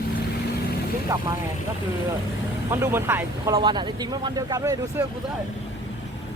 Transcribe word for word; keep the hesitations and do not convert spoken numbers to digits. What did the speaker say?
เพิ่งกลับมาไงก็คือ มันดูเหมือนถ่ายคนละวันอะจริงๆมันวันเดียวกันด้วยดูเสื้อกูได้